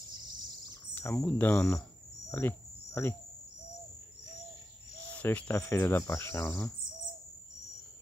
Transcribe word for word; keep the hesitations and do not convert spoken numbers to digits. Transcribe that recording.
Tá mudando. Ali, ali. Sexta-feira da Paixão, né?